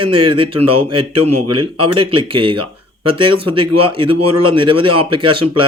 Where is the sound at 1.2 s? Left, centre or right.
Right.